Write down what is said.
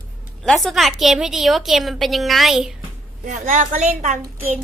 ลักษณะเกมให้ดีว่าเกมมันเป็นยังไง นะครับแล้วเราก็เล่นตามเกม